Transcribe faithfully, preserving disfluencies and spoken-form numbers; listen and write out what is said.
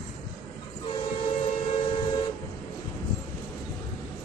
(no speech)